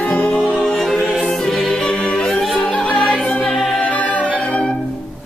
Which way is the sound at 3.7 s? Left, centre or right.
Left.